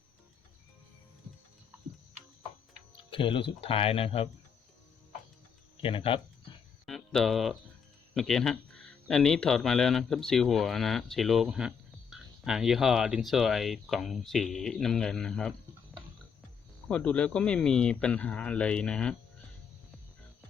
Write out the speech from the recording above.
โอเคลูกสุดท้ายนะครับ โอเคนะครับ ต่อเมื่อกี้นะฮะ อันนี้ถอดมาแล้วนะครับสีหัวนะสีลูกฮะ ยี่ห้อดินโซไอกล่องสีน้ำเงินนะครับ ก็ดูแล้วก็ไม่มีปัญหาอะไรนะฮะ